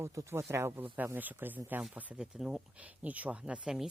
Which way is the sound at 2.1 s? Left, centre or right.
Centre.